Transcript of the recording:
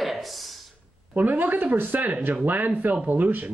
This. When we look at the percentage of landfill pollution